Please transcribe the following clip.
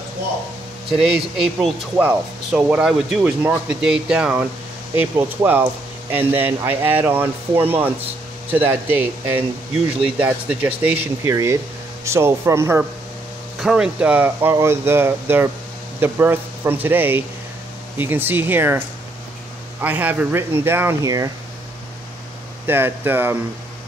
Today's April 12th. So what I would do is mark the date down, April 12th, and then I add on 4 months to that date, and usually that's the gestation period. So from her current, or the birth from today, you can see here, I have it written down here that